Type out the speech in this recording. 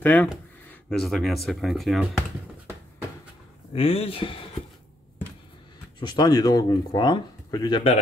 Nézzétek, milyen szépen kijön. Így. És most annyi dolgunk van, hogy ugye bele